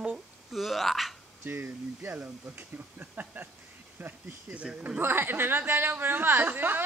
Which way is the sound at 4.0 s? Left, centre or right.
Right.